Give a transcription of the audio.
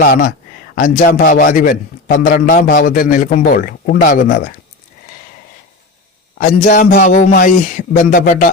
ആണ് അഞ്ചാം ഭാവാധിപൻ 12-ാം ഭാവത്തിൽ നിൽക്കുമ്പോൾ ഉണ്ടാകുന്നത്. അഞ്ചാം ഭാവവുമായി ബന്ധപ്പെട്ട